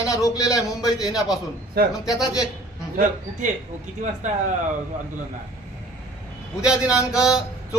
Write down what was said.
त्यांना रोखलेलं आहे मुंबईत येण्यापासून. सर. मग त्याचाच एक उद्या कुठे, किती वाजता आंदोलन आहे? उद्या दिनांक.